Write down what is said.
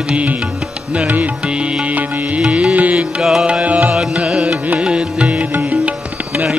नहीं तेरी काया नहीं तेरी नहीं।